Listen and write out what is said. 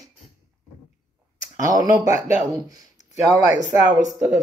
I don't know about that one. If y'all like sour stuff,